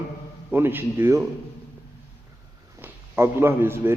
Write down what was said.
Onun için diyor Abdullah bin Zübeyir.